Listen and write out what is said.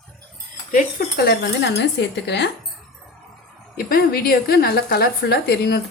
Red food colour வந்து நான் சேர்த்துக்கிறேன். இப்போ வீடியோவுக்கு நல்லா கலர்ஃபுல்லாக.